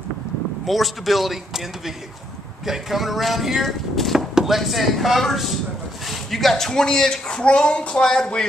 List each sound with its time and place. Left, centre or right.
0.7 s speech: centre
2.6 s speech: centre